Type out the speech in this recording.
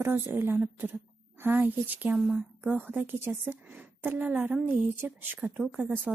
Biroz o'ylanib turib: "Ha, yechganman. Gohida kechasi tillalarimni yechib, shkatulkaga.